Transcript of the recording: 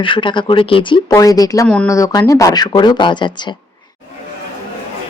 1500 টাকা করে কেজি। পরে দেখলাম অন্য দোকানে 1200 করেও পাওয়া যাচ্ছে।